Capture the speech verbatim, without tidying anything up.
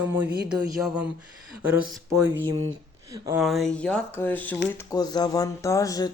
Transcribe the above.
Цьому відео я вам розповім, як швидко завантажити.